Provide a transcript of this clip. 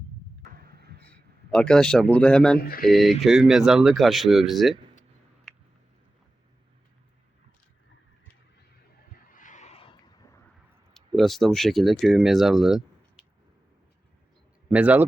Arkadaşlar burada hemen köyün mezarlığı karşılıyor bizi. Burası da bu şekilde köyün mezarlığı. Mezarlık.